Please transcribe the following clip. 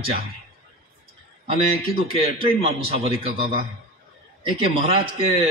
અને કીધું કે ટ્રેનમાં મુસાફરી કરતા હતા. એ કે મહારાજ કે